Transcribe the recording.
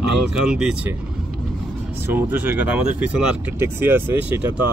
আলকান বিচে সমুদ্র সৈকত। আমাদের পিছনে আরেকটা ট্যাক্সি আছে, সেটা তো।